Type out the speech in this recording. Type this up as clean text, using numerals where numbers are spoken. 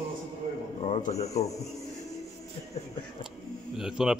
No, tak jako... Jak to.